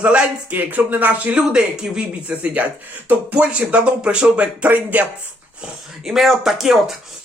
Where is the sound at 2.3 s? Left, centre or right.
Right.